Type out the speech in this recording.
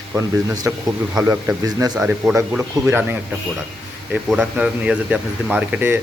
কারণ বিজনেসটা খুবই ভালো একটা বিজনেস, আর এই প্রোডাক্টগুলো খুবই রানিং একটা প্রোডাক্ট। এই প্রোডাক্টটা নিয়ে যদি আপনি যদি মার্কেটে